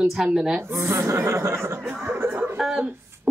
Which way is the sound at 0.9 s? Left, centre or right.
Right.